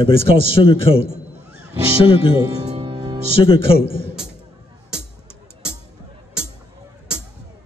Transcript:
But it's called Sugarcoat. Sugarcoat. Sugarcoat.